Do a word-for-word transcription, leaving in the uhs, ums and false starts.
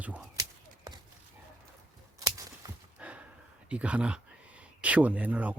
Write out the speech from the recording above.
이거 하나 키워내느라고.